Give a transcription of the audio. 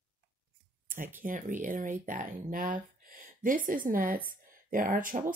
I can't reiterate that enough. This is nuts. There are trouble.